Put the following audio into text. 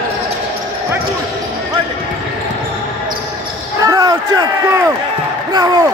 Bravo, Četko! Bravo!